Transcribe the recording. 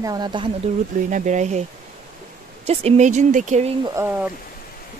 Ena hoina tahan etu root loina berai he. Just imagine they carrying.